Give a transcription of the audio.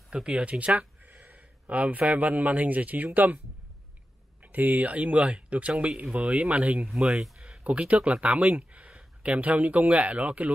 Cực kỳ là chính xác. Về phần màn hình giải trí trung tâm thì i10 được trang bị với màn hình 10 có kích thước là 8 inch, kèm theo những công nghệ đó là kết nối.